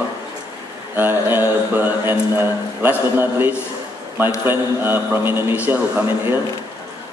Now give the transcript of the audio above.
And last but not least, my friend from Indonesia who come in here.